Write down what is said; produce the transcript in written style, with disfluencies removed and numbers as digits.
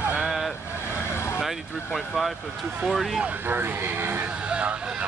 At 93.5 for 240.